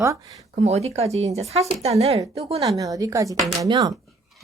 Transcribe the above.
그럼 어디까지 이제 40단을 뜨고 나면 어디까지 되냐면.